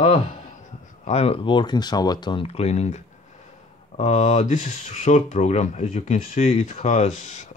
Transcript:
I'm working somewhat on cleaning. This is a short program. As you can see, it has